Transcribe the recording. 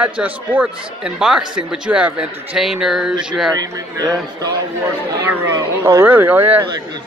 Not just sports and boxing, but you have entertainers, you have Entertainment now, Star Wars, horror. Oh, really? Oh, yeah. All that good.